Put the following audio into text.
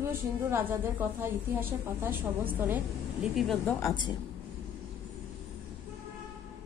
সিন্ধু রাজাদের কথা ইতিহাসের পাতায় সর্বস্তরে লিপিবদ্ধ আছে।